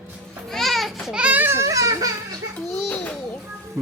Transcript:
So we're gonna.